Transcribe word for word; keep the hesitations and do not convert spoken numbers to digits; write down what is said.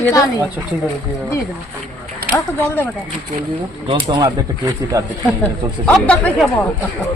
আচ্ছা ঠিক আছে, দিয়ে দেবো। দিয়ে দেবো। আর একটু জল দেবে। জল দিয়ে দাও। জল তো আমার অর্ধেকটা খেয়েছি, অর্ধেকটা চলছে। অর্ধেকটা খাবো।